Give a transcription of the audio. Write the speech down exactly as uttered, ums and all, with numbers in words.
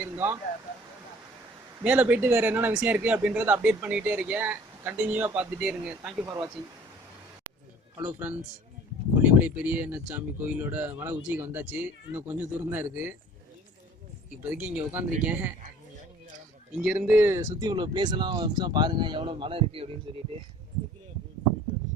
இருந்தோம். மேலே போயிட்டு வேறு என்னென்ன விஷயம் இருக்குது அப்படின்றத அப்டேட் பண்ணிக்கிட்டே இருக்கேன். கண்டினியூவாக பார்த்துட்டே இருங்க. Thank you for வாட்சிங். ஹலோ ஃப்ரெண்ட்ஸ், கொல்லிமலை பெரிய என்னசாமி கோயிலோட மலை உச்சிக்கு வந்தாச்சு. இன்னும் கொஞ்சம் தூரம் தான் இருக்குது. இப்போதைக்கு இங்கே உட்காந்துருக்கேன். இங்கேருந்து சுற்றி உள்ள பிளேஸ் எல்லாம் ஒரு நிமிஷம் பாருங்கள், எவ்வளோ மலை இருக்குது அப்படின்னு சொல்லிட்டு.